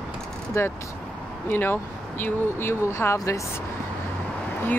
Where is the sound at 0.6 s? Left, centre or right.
Left.